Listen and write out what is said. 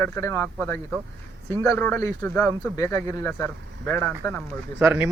ಎರಡು ಕಡೆನೂ ಹಾಕ್ಬೋದಾಗಿತ್ತು. ಸಿಂಗಲ್ ರೋಡಲ್ಲಿ ಇಷ್ಟುದ್ದ ಹಂಸು ಬೇಕಾಗಿರಲಿಲ್ಲ ಸರ್, ಬೇಡ ಅಂತ ನಮ್ಮ ಸರ್ ನಿಮ್ಮ.